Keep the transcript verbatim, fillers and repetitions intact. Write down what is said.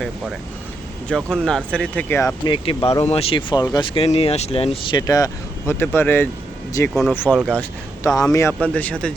হয়ে পড়ে। যখন নার্সারি থেকে আপনি একটি বারো মাসি ফল গাছ কিনে নিয়ে আসলেন, সেটা হতে পারে যে কোনো ফল গাছ। তো আমি আপনাদের সাথে।